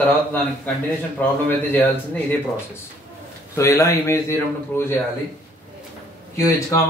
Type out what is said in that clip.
తర్వాత దానికి continuation problem అయితే చేయాల్సిందే ఇదే ప్రాసెస్. సో ఎలా ఇమేజ్ థియరంను ప్రూవ్ చేయాలి? QH.